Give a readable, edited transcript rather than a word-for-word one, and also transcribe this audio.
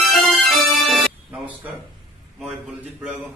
নমস্কাৰ, মই বলজিৎ বুঢ়াগোহাঁই।